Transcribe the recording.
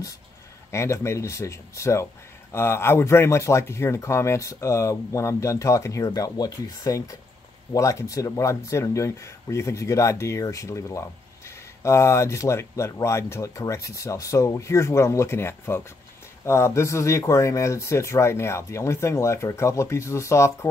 And I've made a decision. So I would very much like to hear in the comments when I'm done talking here about what you think, what I'm considering doing, whether you think it's a good idea or should leave it alone. Just let it ride until it corrects itself. So here's what I'm looking at, folks. This is the aquarium as it sits right now. The only thing left are a couple of pieces of soft coral.